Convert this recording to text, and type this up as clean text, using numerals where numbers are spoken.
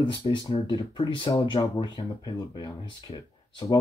The Space Nerd did a pretty solid job working on the payload bay on his kit, so well